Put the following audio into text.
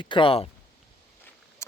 Ka.